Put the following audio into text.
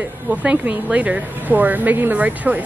Will thank me later for making the right choice.